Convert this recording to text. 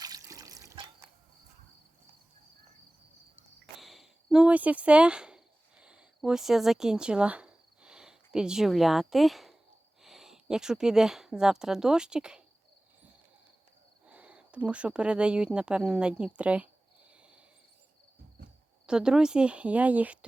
Ну, ось і все. Ось я закінчила підживляти. Якщо піде завтра дощик, тому що передають, напевно, на днів 3, то, друзі, я їх